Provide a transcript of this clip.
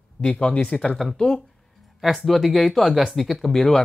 Di kondisi tertentu, S23 itu agak sedikit kebiruan.